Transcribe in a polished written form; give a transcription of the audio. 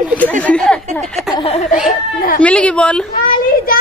मिल गई बॉल।